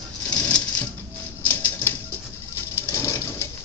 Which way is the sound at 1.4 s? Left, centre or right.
Left.